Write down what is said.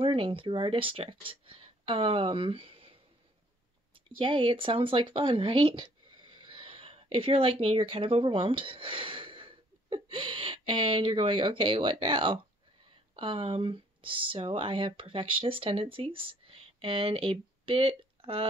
Learning through our district. Yay, it sounds like fun, right? If you're like me, you're kind of overwhelmed. And you're going, okay, what now? So I have perfectionist tendencies and a bit